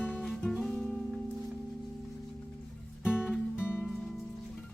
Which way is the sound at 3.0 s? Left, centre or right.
Left.